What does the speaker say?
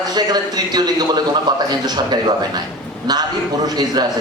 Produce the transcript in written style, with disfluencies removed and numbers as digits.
এখানে তৃতীয় লিঙ্গ বলে কোনো কথা কিন্তু সরকারিভাবে নাই, নারী পুরুষ হিজড়া আছে।